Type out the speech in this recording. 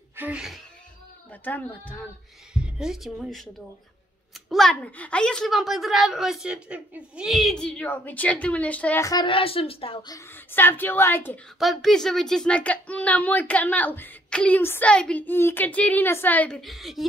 Ботан, ботан. Жить ему еще долго. Ладно, а если вам понравилось это видео, вы что думали, что я хорошим стал? Ставьте лайки, подписывайтесь на мой канал Клим Сайбель и Екатерина Сайбель. И